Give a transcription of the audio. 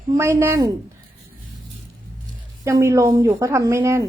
ไม่แน่น ยังมีลมอยู่เขาทำไม่แน่น